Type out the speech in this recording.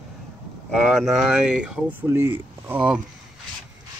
And I hopefully.